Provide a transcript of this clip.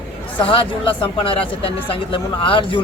6 जूनला संपणार आहे असं त्यांनी सांगितलं, म्हणून 8 जून.